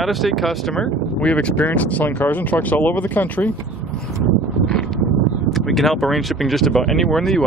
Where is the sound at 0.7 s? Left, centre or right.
Left.